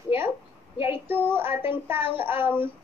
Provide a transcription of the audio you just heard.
Ya, iaitu tentang